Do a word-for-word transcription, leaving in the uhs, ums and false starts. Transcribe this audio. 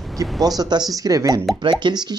que possa estar se inscrevendo. E para aqueles que